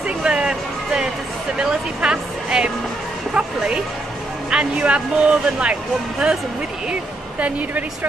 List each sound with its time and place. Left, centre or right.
0.0 s music: right
1.6 s speech: centre
6.9 s speech: right